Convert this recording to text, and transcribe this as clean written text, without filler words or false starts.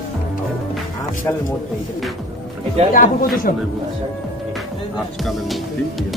আজকালের মধ্যে। এটা আজকালের মধ্যেই।